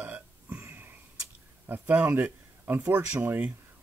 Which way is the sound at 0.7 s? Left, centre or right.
Right.